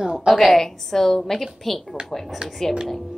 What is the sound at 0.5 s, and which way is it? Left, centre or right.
A woman's voice, centre.